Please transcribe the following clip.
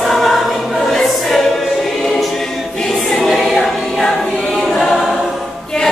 Incandescente que incendeia minha vida.